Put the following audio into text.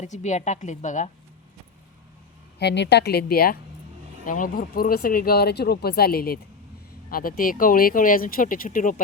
बिया टाकलेत बघा, ह्यांनी टाकलेत बिया, त्यामुळे भरपूर सगळी गवाराची रोपं चाललेली आहेत. आता ते कवळे कवळे अजून छोटे छोटे रोपं.